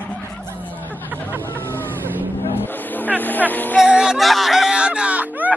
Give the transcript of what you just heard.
Hell nah, hell nah.